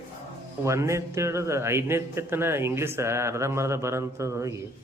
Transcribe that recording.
ಒಂದನೇ ಹಿಡಿದು ಐದನೇ ತನ ಇಂಗ್ಲೀಷ್ ಅರ್ಧಂಬರ್ಧ ಬರಂಥದ್ದು ಹೋಗಿ.